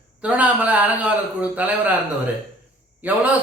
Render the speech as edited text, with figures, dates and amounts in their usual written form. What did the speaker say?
திருவண்ணாமலை அறங்காவலர் குழு தலைவராக இருந்தவர். எவ்வளோ